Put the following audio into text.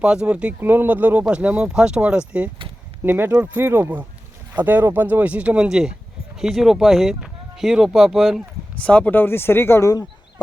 5वरती क्लोनमधलं रोप असल्यामुळे फास्ट वाढ असते. निमॅटोड फ्री रोपं. आता या रोपांचं वैशिष्ट्य म्हणजे ही जी रोपं आहेत, ही रोपं आपण 6 फुटावरती सरी काढून.